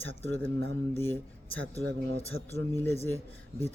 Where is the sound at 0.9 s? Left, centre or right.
Centre.